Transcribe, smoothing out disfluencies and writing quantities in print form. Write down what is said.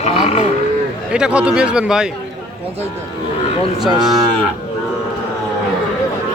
এটা কত বেচবেন ভাই? 50।